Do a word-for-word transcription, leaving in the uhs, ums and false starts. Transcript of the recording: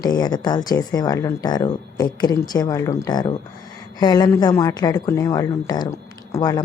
ఎగతాళి చేసే వాళ్ళు ఉంటారు, ఎక్కిరించే వాళ్ళు ఉంటారు, హేళనగా మాట్లాడుకునే వాళ్ళు ఉంటారు. వాళ్ళ.